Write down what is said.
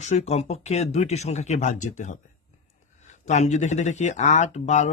কমপক্ষে দুইটি সংখ্যাকে ভাগ যেতে হবে। তো আমি যদি দেখি 8, 12।